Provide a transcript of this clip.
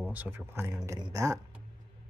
So if you're planning on getting that.